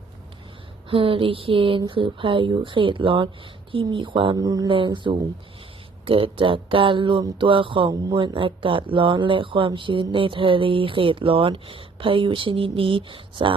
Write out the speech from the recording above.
เฮอริเคนคือพายุเขตร้อนที่มีความรุนแรงสูง เกิดจากการรวมตัวของมวลอากาศร้อนและความชื้นในทะเลเขตร้อน พายุชนิดนี้สา